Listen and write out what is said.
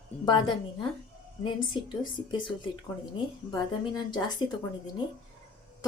ಬಾದಾಮಿನ ನೆನೆಸಿಟ್ಟು ಸಿಪ್ಪೆ ಸುಲಿದು ಇಟ್ಕೊಂಡಿದ್ದೀನಿ. ಬಾದಾಮಿ ನಾನು ಜಾಸ್ತಿ ತೊಗೊಂಡಿದ್ದೀನಿ.